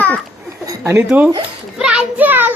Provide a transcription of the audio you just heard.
आणि तू? प्रांजल.